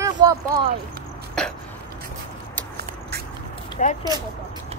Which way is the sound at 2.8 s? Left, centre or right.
Right.